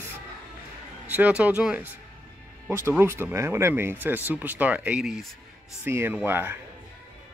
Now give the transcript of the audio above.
Shell toe joints. What's the rooster, man? What that mean? It says Superstar 80s CNY.